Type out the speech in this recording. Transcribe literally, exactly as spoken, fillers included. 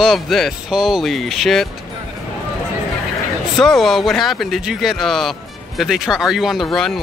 Love this. Holy shit. So, uh, what happened? Did you get, uh, did they try, are you on the run?